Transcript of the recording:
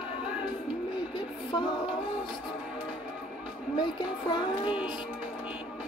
Make it fast. Making fries.